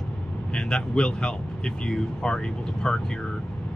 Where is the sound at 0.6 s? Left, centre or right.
Centre.